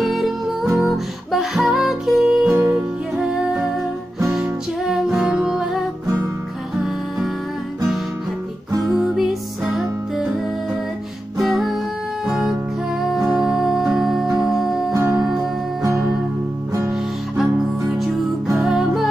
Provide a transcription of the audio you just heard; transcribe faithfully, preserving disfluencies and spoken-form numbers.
Dirimu bahagia, jangan lakukan hatiku bisa tertekan. Aku juga.